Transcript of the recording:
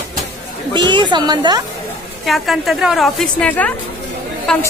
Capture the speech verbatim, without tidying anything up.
D ಸಂಬಂಧ, ಯಾಕಂತಂದ್ರ ಅವ್ರ ಆಫೀಸ್ನ್ಯಾಗ ಫಂಕ್ಷನ್.